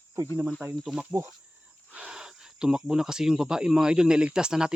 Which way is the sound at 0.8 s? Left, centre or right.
Centre.